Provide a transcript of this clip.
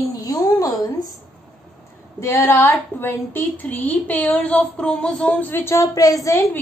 In humans, there are 23 pairs of chromosomes which are present.